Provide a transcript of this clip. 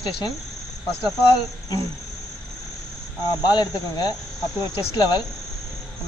Station. First of all ball எடுத்துக்கோங்க up to chest level.